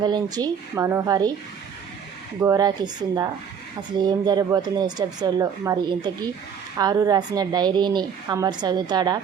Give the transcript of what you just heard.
దొంగిలించి మనోహరి గోరాకిస్తుందా? అసలు ఏం జరగబోతుంది నెక్స్ట్ ఎపిసోడ్లో? మరి ఇంతకీ ఆరు రాసిన డైరీని అమర్ చదువుతాడా?